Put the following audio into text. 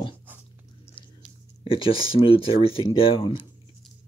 It just smooths everything down.